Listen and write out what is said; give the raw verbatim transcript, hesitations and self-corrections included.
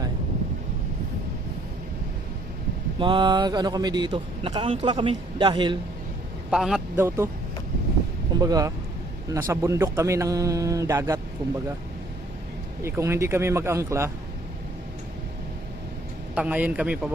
Mag ano kami dito, nakaangkla kami dahil paangat daw to. Kumbaga, nasa bundok kami ng dagat, kumbaga. Eh, kung hindi kami mag-angkla, tangayin kami pababa.